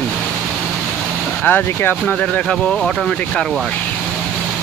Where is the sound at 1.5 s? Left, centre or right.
Left.